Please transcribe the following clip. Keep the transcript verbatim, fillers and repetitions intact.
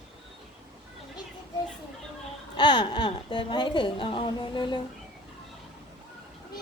อ่าอ่าเดินมาให้ถึงเอาเอาเร็วเร็วเร็ว